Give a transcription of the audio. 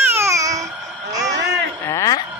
Ha?